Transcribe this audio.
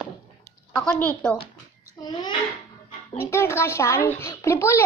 Ako dito. Dito ka siya. Puli-puli.